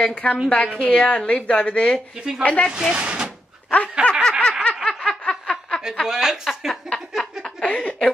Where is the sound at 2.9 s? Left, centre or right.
Right.